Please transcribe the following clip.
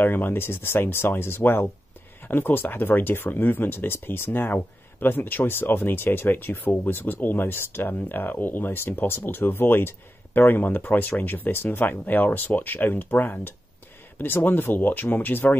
Bearing in mind this is the same size as well. And of course that had a very different movement to this piece now, but I think the choice of an ETA 2824 was almost impossible to avoid, bearing in mind the price range of this and the fact that they are a Swatch-owned brand. But it's a wonderful watch, and one which is very